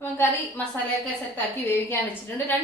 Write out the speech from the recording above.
അപ്പം കറി മസാലയൊക്കെ സെറ്റാക്കി വേവിക്കാൻ വെച്ചിട്ടുണ്ട്.